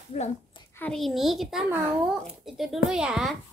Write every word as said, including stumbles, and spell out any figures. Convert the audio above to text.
Belum. Hari ini kita mau itu dulu ya.